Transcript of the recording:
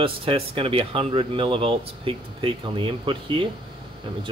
First test is going to be 100 millivolts peak to peak on the input here. Let me